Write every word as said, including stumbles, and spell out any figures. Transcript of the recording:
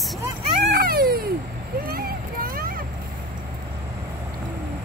Hey!